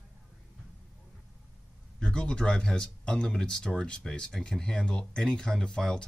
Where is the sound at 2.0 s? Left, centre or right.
Centre.